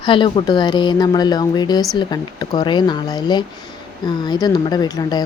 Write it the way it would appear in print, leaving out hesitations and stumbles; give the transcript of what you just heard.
Hello കൂട്ടുകാരെ, നമ്മൾ long വീഡിയോസിൽ കണ്ടിട്ട് കുറേ നാളായില്ലേ. ഇത് നമ്മുടെ വീട്ടിലുണ്ടായ.